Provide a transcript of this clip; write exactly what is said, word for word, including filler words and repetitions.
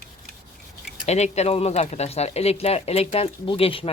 Elekten olmaz arkadaşlar. Elekler, elekten bu geçmez.